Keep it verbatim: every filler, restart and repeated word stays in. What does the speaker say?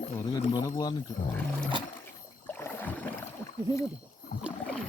ഓറ് വരുമ്പോലെ പോവാൻ നിൽക്കും.